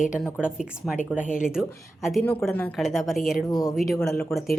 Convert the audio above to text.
ಡೇಟನ್ನು ಕೂಡ ಫಿಕ್ಸ್ ಮಾಡಿ ಕೂಡ ಹೇಳಿದರು. ಅದನ್ನು ಕೂಡ ನಾನು ಕಳೆದ ಬಾರಿ ಎರಡು ವೀಡಿಯೋಗಳಲ್ಲೂ ಕೂಡ.